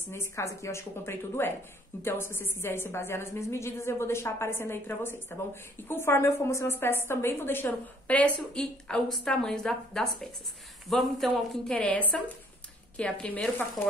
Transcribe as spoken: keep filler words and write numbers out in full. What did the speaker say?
Nesse caso aqui, eu acho que eu comprei tudo L. Então, se vocês quiserem se basear nas minhas medidas, eu vou deixar aparecendo aí pra vocês, tá bom? E conforme eu for mostrando as peças, também vou deixando preço e os tamanhos da, das peças. Vamos, então, ao que interessa, que é o primeiro pacote.